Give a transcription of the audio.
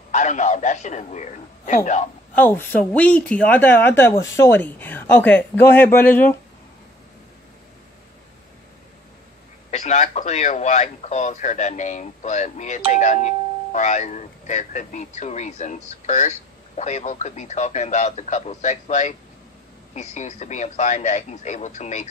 I don't know. That shit is weird. They're dumb. Oh, Saweetie. I thought it was Shorty. Okay, go ahead, Brother Israel. It's not clear why he calls her that name, but Media Takeout News summarizes there could be two reasons. First, Quavo could be talking about the couple's sex life. He seems to be implying that he's able to make